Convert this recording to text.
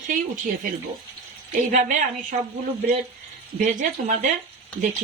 উঠিয়ে ফেলবো। এইভাবে আমি সবগুলো ব্রেড ভেজে তোমাদের দেখি।